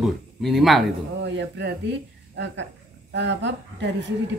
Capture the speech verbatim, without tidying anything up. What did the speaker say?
Minimal itu. Oh ya, berarti eh, ke- eh, apa dari sini.